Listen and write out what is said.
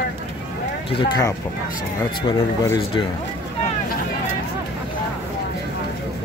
To the Capitol. So that's what everybody's doing.